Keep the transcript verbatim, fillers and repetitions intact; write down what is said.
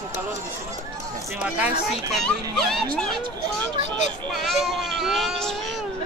Terima kasih kadonya.